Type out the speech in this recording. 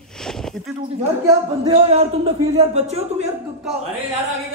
इतनी टूटी यार क्या बंदे हो यार तुम, नफीस यार बच्चे हो तुम यार। अरे यार आगे।